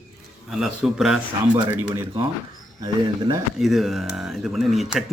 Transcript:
நல்லா சூப்பராக சாம்பார் ரெடி பண்ணியிருக்கோம். அதே நேரத்தில் இது பண்ணி நீங்கள் சட்னி.